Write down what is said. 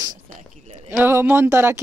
ओहो, ମନ୍ତରା।